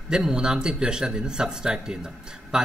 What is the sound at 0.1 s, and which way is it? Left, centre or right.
Speech, centre.